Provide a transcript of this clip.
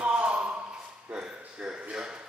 Good, good, yeah.